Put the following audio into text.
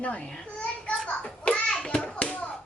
หน่อยอะ เพื่อนก็บอกว่าเดี๋ยวโทร